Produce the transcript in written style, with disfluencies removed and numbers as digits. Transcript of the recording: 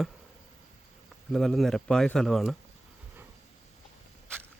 നല്ല നല്ല നിരപ്പായ സ്ഥലമാണ്.